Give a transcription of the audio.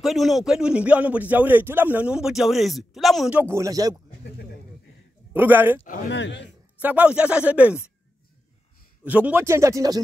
Kwedu uno, kwedu nhingi vanomboti taurei, toda munhu anomboti taurei izvi, toda munhu togona chaiko. Rugare. Saka kwausiyasasebenzi zvokungotenda tenda zvinhu.